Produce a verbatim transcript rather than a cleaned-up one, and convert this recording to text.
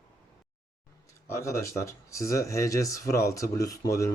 Arkadaşlar, size H C sıfır altı Bluetooth modülümüzü